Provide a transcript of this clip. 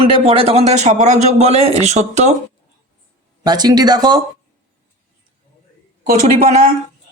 পড়ে তখন তাকে স্বপরাগযোগ বলে, এটি সত্য। ম্যাচিংটি দেখো, কচুরিপানা।